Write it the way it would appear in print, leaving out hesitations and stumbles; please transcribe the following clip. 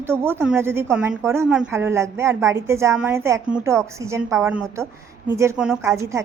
তবুও তোমরা যদি কমেন্ট করো আমার ভালো লাগবে। আর বাড়িতে যাওয়া মানে তো এক মুঠো অক্সিজেন পাওয়ার মতো, নিজের কোনো কাজই থাকে।